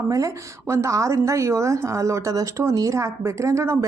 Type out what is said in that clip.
ಆಮೇಲೆ ಒಂದು 6ರಿಂದ 7 ಲೋಟದಷ್ಟು ನೀರು ಹಾಕ್ಬೇಕ್ರಿ. ಅಂದರೆ ನಾವು.